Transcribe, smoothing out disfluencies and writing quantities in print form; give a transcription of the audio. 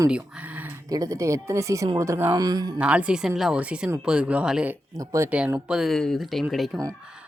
முடியும். கிட்டத்தட்ட எத்தனை சீசன் கொடுத்துருக்கான்? 4 சீசனில் ஒரு சீசன் 30 கிலோ ஆள், 30 இது டைம் கிடைக்கும்.